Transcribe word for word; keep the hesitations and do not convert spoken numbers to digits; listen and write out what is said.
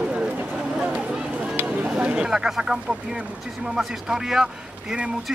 La Casa Campo tiene muchísima más historia, tiene muchísimo.